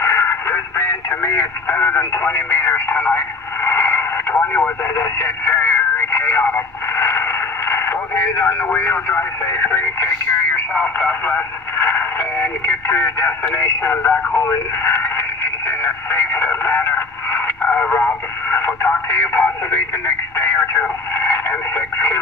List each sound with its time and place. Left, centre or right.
0.0 s radio: left
10.7 s speech: centre
15.8 s radio: left
20.3 s a sound: left
21.1 s radio: left